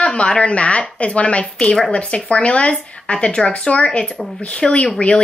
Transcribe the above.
ModernMatte is one of my favorite lipstick formulas at the drugstore. It's really, really